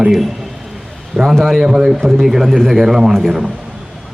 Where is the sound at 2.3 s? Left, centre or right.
Centre.